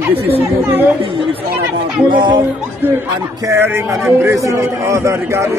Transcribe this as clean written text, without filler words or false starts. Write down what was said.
This is UDP. It's all about love and caring and embracing each other regardless.